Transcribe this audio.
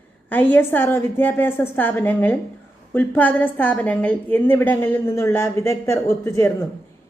ISRO വിദ്യാഭ്യാസ സ്ഥാപനങ്ങൾ, ഉൽപാദന സ്ഥാപനങ്ങൾ എന്നിവിടങ്ങളിൽ നിന്നുള്ള വിദഗ്ധർ ഒത്തുചേർന്നു.